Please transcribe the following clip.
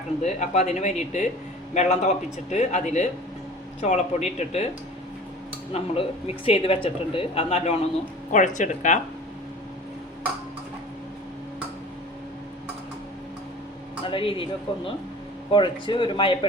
അപ്പോൾ അതിന് വേണ്ടിയിട്ട് വെള്ളം തിളപ്പിച്ചിട്ട് അതിൽ ചോളപ്പൊടി ഇട്ടിട്ട് നമ്മൾ മിക്സ് ചെയ്ത് വെച്ചിട്ടുണ്ട്. അത് നല്ലോണം ഒന്ന് കുഴച്ചെടുക്കാം. നല്ല രീതിയിലൊക്കെ ഒന്ന് കുഴച്ച് ഒരു മയപ്പെടുത്തി.